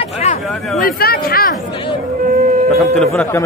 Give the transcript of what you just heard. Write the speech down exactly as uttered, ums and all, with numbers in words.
والفتحة. رقم تليفونك كام؟